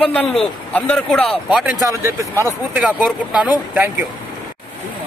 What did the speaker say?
నిబంధనలు అందరూ కూడా పాటించాలని చెప్పేసి మనస్ఫూర్తిగా కోరుకుంటున్నాను. Thank you.